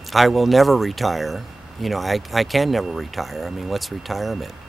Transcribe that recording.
I will never retire. You know, I can never retire. I mean, what's retirement?